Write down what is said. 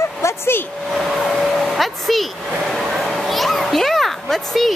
Let's see. Let's see. Yeah, let's see.